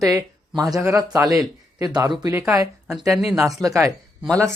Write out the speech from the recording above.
ते माझ्या घरात चालेल. ते दारू पिले काय आणि त्यांनी नाचलं काय, मला.